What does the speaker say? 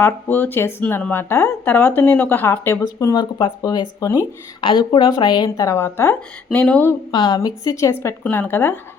Sharp చేస్తుందనమాట. తర్వాత నేను ఒక half table spoon వరకు పసుపు వేసుకొని అది కూడా ఫ్రై అయిన తర్వాత నేను మిక్సీ చేసి పెట్టుకున్నాను కదా.